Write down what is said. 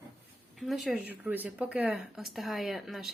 Ну що ж, друзі, поки остигає наше